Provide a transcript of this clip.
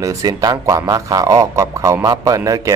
ၼိူဝ်သဵၼ်ႈတၢင်းၵႂႃႇမႃးၶႃႈဢေႃႈ။ ၵွပ်ႈၶဝ်မႃးပႂ်ႉၼႂ်းၵႄႈ